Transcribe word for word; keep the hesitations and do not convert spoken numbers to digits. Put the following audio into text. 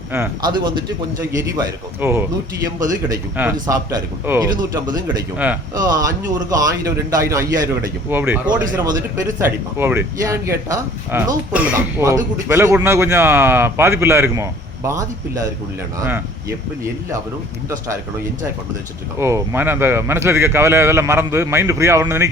ஆ. அது வந்துட்டு கொஞ்சம் எரிவா இருக்கும். ஓஹோ. நூற்றி எண்பது கிடைக்கும், கொஞ்சம் சாஃப்டா இருக்கும். ஓ. இருநூற்றி ஐம்பதும் கிடைக்கும். ஆ. அஞ்சூறுக்கு ஆயிரம், ரெண்டாயிரம், ஐயாயிரம் கிடைக்கும். ஓ, அப்படி. கோடீஸ்வரன் வந்துட்டு பெருசா அடிப்பான். ஓ, அப்படி. ஏன்னு கேட்டா உணவுப் பொருள் தான். ஓ அது குடிச்சு விலை கூட்டினா கொஞ்சம் பாதிப்பு இல்லாத இருக்குமோ? பாதிப்பு இல்லாத இருக்கணும். இல்லைன்னா ஆ. எப்படி எல்லாரும் இன்ட்ரெஸ்டா இருக்கணும், என்ஜாய் பண்ணணும்னு நினைச்சிட்டு இருக்காங்க. ஓ, மன அந்த மனசுல இருக்க கவலை அதெல்லாம் மறந்து மைண்ட் ஃப்ரீ ஆகணும்னு.